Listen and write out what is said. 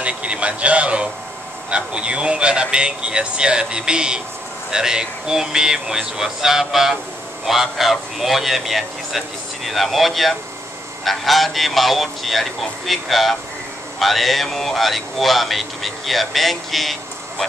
Kilimanjaro na kujiunga na benki ya CRDB tarehe 10 mwezi wa 7 mwaka 1991, na hadi mauti alipomfika marehemu alikuwa ameitumikia benki kwa